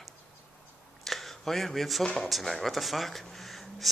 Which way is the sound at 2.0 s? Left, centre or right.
Centre.